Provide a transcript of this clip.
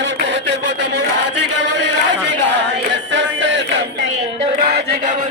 పోతే పోతము రాజిగవరి రాజిగా ఎస్ఎస్ఏ రాజిగవరి.